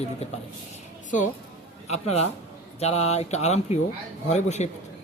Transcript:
দিতে পারে। সো আপনারা যারা একটু আরামপ্রিয়, ঘরে বসে।